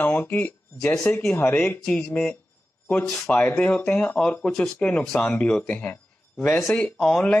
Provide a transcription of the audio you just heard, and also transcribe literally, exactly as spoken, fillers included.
कि जैसे कि हर एक चीज़ में कुछ फ़ायदे होते हैं और कुछ उसके नुकसान भी होते हैं, वैसे ही ऑनलाइन।